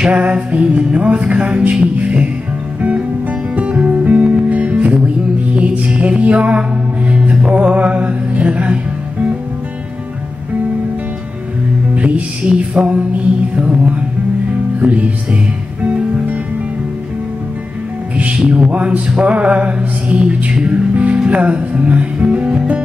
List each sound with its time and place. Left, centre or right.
0.0 s music: right
3.5 s music: right
11.9 s music: right
18.1 s music: right
21.3 s speech: right